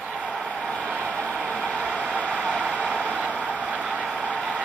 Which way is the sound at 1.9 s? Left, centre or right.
Right.